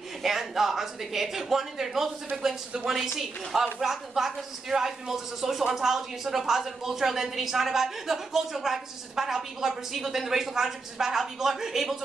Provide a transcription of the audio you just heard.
And onto the K. One, there are no specific links to the 1AC. Blackness is theorized by as a social ontology instead of positive cultural identity. It's not about the cultural practices, it's about how people are perceived within the racial context. It's about how people are able to